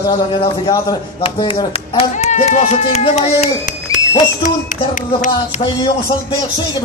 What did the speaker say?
De navigator, dag Peter. En dit was het team Le Mailleux. Was toen derde plaats bij de jongens van het BRC.